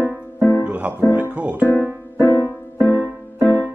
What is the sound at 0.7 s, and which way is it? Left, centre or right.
Music, centre.